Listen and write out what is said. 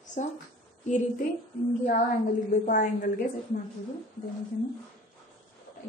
So ಈ ರೀತಿ ನಿಮಗೆ ಯಾವ ಆ್ಯಂಗಲಿಗೆ ಬೇಕೋ ಆ ಆ್ಯಂಗಲ್ಗೆ ಸೆಟ್ ಮಾಡ್ಬೋದು. Then you can.